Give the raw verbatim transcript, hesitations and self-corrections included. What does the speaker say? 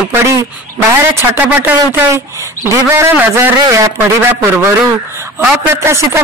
ପଡ଼ି ବାହାରେ ଛଟପଟ ହେଉଥାଏ। ଧୀବର ନଜରରେ ଏହା ପଡ଼ିବା ପୂର୍ବରୁ ଅପ୍ରତ୍ୟାଶିତ।